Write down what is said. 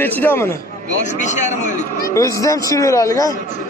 Nechidan buni? Yoshi 5,5 oylik. O'zidan ham tushiraveraylik, ha?